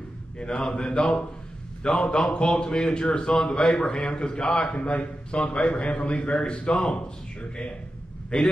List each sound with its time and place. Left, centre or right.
0.4 s a man's voice: left
0.7 s mantra: left
1.8 s a man's voice: centre; by 5.5 s left
5.5 s a man's voice: left
8.3 s a man's voice: left